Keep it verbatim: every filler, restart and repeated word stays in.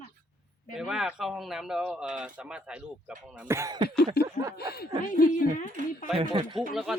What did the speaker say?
แปลว่าเข้าห้องน้ำแล้วเอ่อสามารถถ่ายรูปกับห้องน้ำได้ ไม่มีนะมี ไปปลดทุกข์แล้วก็